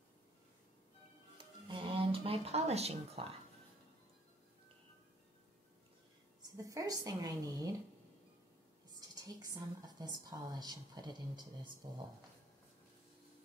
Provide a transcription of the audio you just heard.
And my polishing cloth. So the first thing I need is to take some of this polish and put it into this bowl.